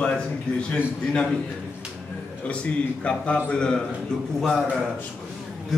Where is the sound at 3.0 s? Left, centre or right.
Centre.